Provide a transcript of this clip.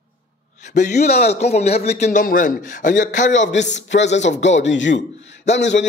But you now have come from the heavenly kingdom realm, and you're carrier of this presence of God in you. That means when you